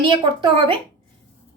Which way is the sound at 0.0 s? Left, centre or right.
Right.